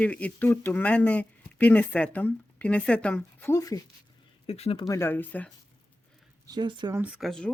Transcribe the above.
І тут у мене пінесетом. Пінесетом Флуфі, якщо не помиляюся. Зараз я вам скажу.